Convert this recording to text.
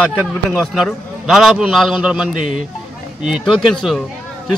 అత్యద్భుతంగా వస్తున్నారు. దాదాపు 400 మంది ఈ టోకెన్స్.